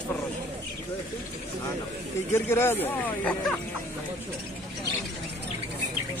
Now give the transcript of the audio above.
كيقرقر هذا.